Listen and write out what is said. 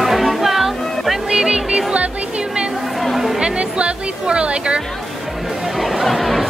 Well, I'm leaving these lovely humans and this lovely four-legger.